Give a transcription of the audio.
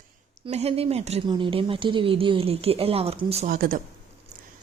മെഹന്തി മാട്രിമോണിയുടെ മറ്റൊരു വീഡിയോയിലേക്ക് എല്ലാവർക്കും സ്വാഗതം.